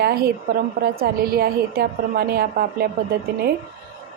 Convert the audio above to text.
आहेत, परंपरा चाललेली आहे, त्याप्रमाणे आपापल्या पद्धतीने.